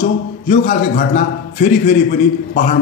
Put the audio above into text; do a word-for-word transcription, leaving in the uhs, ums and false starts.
यो खालको घटना फेरि फेरि पनि पहाडमा।